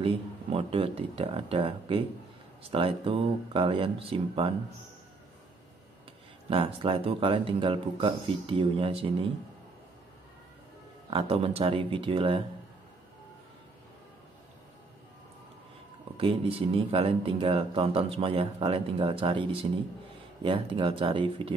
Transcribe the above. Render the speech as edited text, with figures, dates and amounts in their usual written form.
Pilih mode tidak ada. Oke, setelah itu kalian simpan. Nah, setelah itu kalian tinggal buka videonya sini atau mencari video lah. Oke, di sini kalian tinggal tonton semua ya. Kalian tinggal cari di sini ya, tinggal cari video.